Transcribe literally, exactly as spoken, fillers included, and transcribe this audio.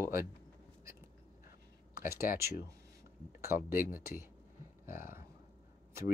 A, a statue called Dignity. Uh, three.